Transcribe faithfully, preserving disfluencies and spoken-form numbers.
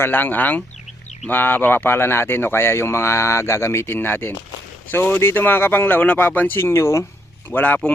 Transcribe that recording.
Lang ang mapapala natin o kaya yung mga gagamitin natin. So dito mga kapanglaw, napapansin nyo, wala pong